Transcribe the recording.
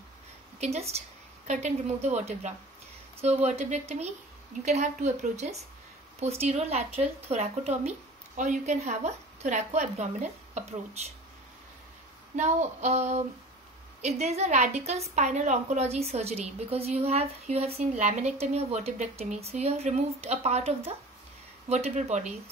You can just cut and remove the vertebra. So vertebrectomy, you can have two approaches: posterior lateral thoracotomy, or you can have a thoracoabdominal approach. Now, if there is a radical spinal oncology surgery, because you have seen laminectomy or vertebrectomy, so you have removed a part of the vertebral body.